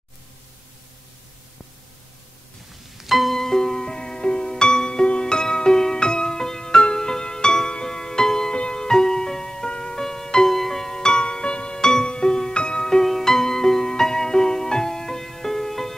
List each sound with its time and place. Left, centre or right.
3.0 s music: centre
3.3 s music: centre
11.0 s music: centre